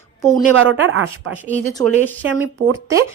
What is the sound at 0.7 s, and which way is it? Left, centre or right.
Speech, right.